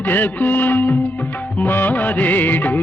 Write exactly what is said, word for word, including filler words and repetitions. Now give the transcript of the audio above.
పూజకు మారేడు.